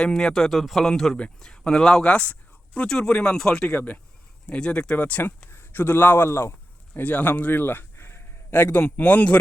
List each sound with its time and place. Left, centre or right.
0.0 s a man's voice: centre
3.8 s a man's voice: left
6.9 s a man's voice: left